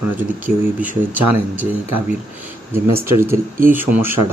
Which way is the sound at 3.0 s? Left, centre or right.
Centre.